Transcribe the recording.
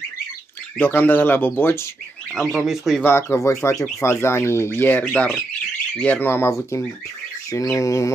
Deocamdată la boboci. Am promis cuiva că voi face cu fazanii ieri, dar ieri nu am avut timp și nu.